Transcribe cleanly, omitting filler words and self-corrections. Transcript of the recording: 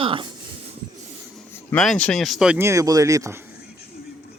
Менше ніж 100 днів і буде літо.